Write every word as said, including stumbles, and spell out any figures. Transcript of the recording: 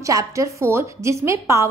Chapter four, जिसमें power.